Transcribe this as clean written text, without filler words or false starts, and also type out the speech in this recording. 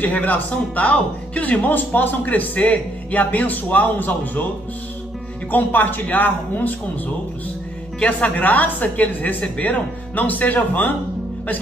De revelação tal que os irmãos possam crescer e abençoar uns aos outros e compartilhar uns com os outros. Que essa graça que eles receberam não seja vã, mas